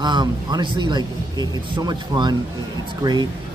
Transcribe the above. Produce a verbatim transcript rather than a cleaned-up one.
Um, honestly, like it, it's so much fun. It, it's great.